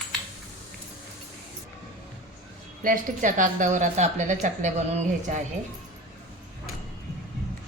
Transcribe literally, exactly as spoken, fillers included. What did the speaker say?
प्लॅस्टिकच्या कागदावर आता आपल्याला चकल्या बनवून घ्यायच्या आहे.